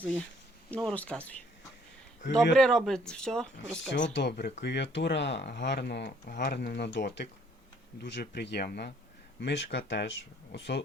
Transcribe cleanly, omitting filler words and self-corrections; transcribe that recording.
Ну, розказуй. Добре робить, все, розказуй. Все добре. Клавіатура гарна на дотик, дуже приємна. Мишка теж.